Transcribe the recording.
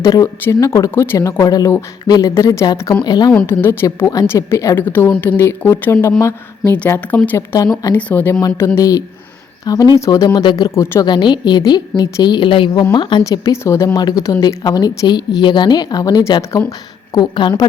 ఇద్దరు చిన్న కొడుకు చిన్న కోడలు, వీళ్ళిద్దరి జాతకం ఎలా ఉంటుందో చెప్పు అని చెప్పి అడుగుతూ ఉంటుంది. కూర్చోండమ్మా, మీ జాతకం చెప్తాను అని సోదెమ్మంటుంది. అవని సోదమ్మ దగ్గర కూర్చోగానే ఏది నీ చెయ్యి ఇలా ఇవ్వమ్మా అని చెప్పి సోదమ్మ అడుగుతుంది. అవని చెయ్యి ఇయ్యగానే అవని జాతకం కనప.